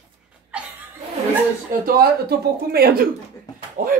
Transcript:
Meu Deus, eu tô um pouco com medo. Olha.